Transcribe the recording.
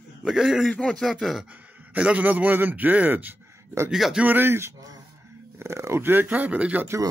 Look at here, he points out there. Hey, there's another one of them Jeds. You got two of these? Yeah, old Jed Clampett, he's got two of